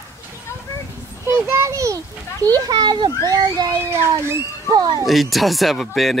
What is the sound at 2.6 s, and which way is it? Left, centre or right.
A child's voice, right.